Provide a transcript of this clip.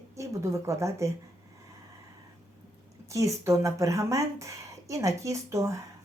І буду викладати тісто на пергамент і на тісто.